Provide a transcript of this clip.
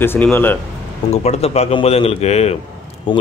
சினிமாவில் உங்கள் படத்தை பார்க்கும்போது எங்களுக்கு.